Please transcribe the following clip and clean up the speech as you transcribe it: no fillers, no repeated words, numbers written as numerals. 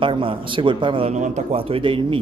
Parma, segue il Parma dal 94 ed è il mito.